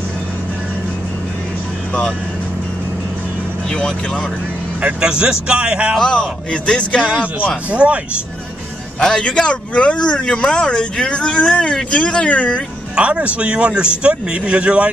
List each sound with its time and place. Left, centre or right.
3.7 s a man's voice: centre
5.0 s speech: centre
5.9 s a man's voice: centre
7.7 s speech: right
9.0 s a man's voice: centre
12.9 s speech: right